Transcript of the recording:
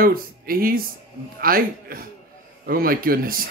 Oh my goodness.